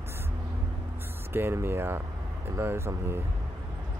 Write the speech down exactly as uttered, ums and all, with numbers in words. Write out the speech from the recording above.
It's scanning me out. It knows I'm here.